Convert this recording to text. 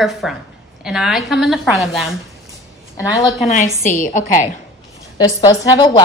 Front. And I come in the front of them and I look and I see, okay, they're supposed to have a